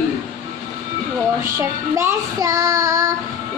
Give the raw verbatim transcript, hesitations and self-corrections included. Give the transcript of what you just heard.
Worship besok.